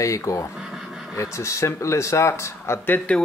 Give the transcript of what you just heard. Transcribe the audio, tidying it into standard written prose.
There you go. It's as simple as that. I did do